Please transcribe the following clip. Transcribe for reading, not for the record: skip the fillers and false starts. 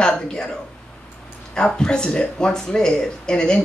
Out of the ghetto. Our president once lived in an